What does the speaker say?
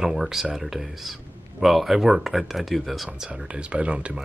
Don't work Saturdays. Well, I work, I do this on Saturdays, but I don't do my